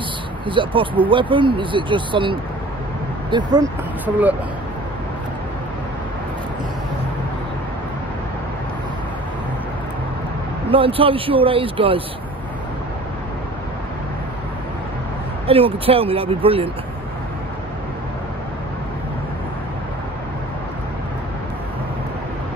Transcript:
Is it a possible weapon? Is it just something different? Let's have a look. Not entirely sure what that is, guys. Anyone could tell me, that'd be brilliant.